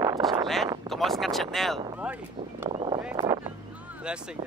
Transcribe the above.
Challenge កុំឲ្យស្ងាត់ channel. Let's see.